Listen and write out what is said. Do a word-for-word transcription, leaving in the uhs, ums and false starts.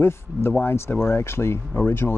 With the wines that were actually originally.